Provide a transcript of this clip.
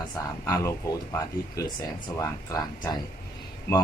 3 อาโลโก udapādi เกิดแสงสว่างกลางใจ มอง